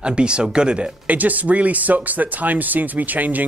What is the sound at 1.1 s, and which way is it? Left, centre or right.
Speech, right.